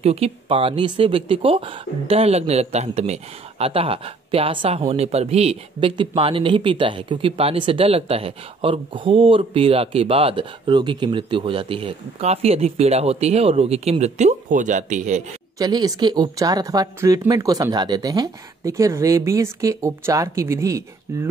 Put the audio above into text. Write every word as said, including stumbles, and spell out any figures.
क्योंकि पानी से व्यक्ति को डर लगने लगता है अंत में। अतः प्यासा होने पर भी व्यक्ति पानी नहीं पीता है क्योंकि पानी से डर लगता है और घोर पीड़ा के बाद रोगी की मृत्यु हो जाती है। काफ़ी अधिक पीड़ा होती है और रोगी की मृत्यु हो जाती है। चलिए इसके उपचार अथवा ट्रीटमेंट को समझा देते हैं। देखिए, रेबीज के उपचार की विधि।